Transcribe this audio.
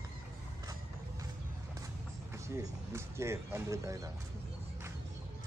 You see this chair, $100.